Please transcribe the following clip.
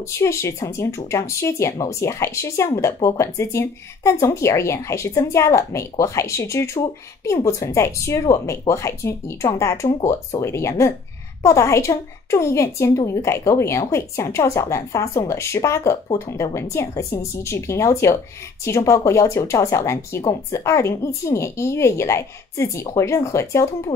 确实曾经主张削减某些海事项目的拨款资金，但总体而言还是增加了美国海事支出，并不存在削弱美国海军以壮大中国所谓的言论。报道还称，众议院监督与改革委员会向赵小兰发送了18个不同的文件和信息置评要求，其中包括要求赵小兰提供自2017年1月以来自己或任何交通部。